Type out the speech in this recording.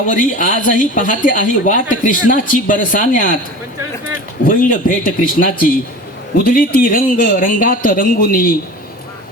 वरी आजही पाहते आहे वाट कृष्णाची बरसाण्यात, होईल भेट कृष्णाची. उधळी ती रंग रंगात रंगुनी.